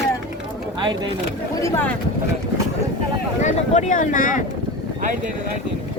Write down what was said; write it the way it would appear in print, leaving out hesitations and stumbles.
1500. அந்த கொடி எவ்வளோண்ணா? 1500, 1500.